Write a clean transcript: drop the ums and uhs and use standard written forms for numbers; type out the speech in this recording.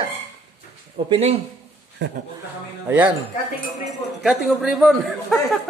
Opening. Ayan. Cutting of ribbon. Cutting of ribbon.